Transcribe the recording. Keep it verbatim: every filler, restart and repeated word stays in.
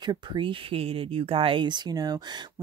appreciated, you guys, you know.